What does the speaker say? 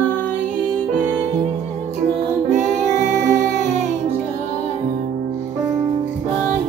Lying in the manger.